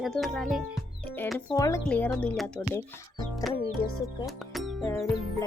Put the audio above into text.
അത് പറഞ്ഞാൽ എന്റെ ഫോണിൽ ക്ലിയർ ഒന്നും ഇല്ലാത്തതുകൊണ്ട് അത്ര വീഡിയോസൊക്കെ ഒരു.